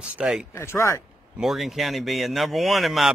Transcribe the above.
State. That's right. Morgan County being number one in my